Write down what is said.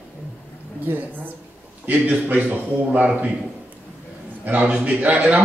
Yes. It displaced a whole lot of people. And I'll just be, and I'm